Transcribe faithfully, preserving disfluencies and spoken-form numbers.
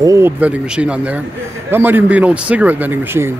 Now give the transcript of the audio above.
Old vending machine on there. That might even be an old cigarette vending machine.